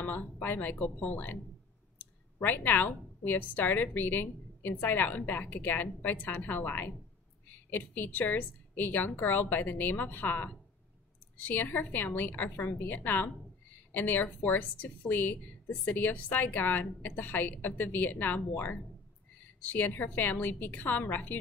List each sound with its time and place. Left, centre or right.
0.0 s a woman's voice: left
19.6 s a woman's voice: left